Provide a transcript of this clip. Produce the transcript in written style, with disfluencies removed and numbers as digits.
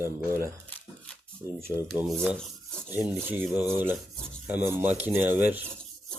Böyle. Bizim çocukluğumuzda şimdiki gibi öyle hemen makineye ver.